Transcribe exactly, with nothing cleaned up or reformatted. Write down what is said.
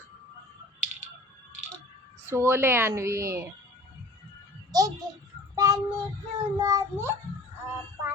Soul आहे अन्वी. एक पाणी पिऊन.